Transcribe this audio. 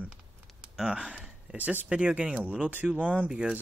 Is this video getting a little too long? Because